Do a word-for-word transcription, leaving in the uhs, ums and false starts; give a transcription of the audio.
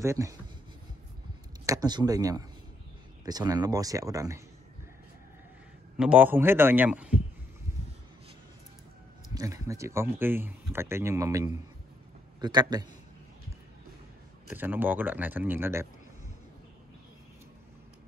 Vết này, cắt nó xuống đây anh em ạ. Để sau này nó bo sẹo cái đoạn này. Nó bo không hết đâu anh em ạ. Đây này, nó chỉ có một cái vạch đây nhưng mà mình cứ cắt đây để cho nó bo cái đoạn này cho nó nhìn nó đẹp.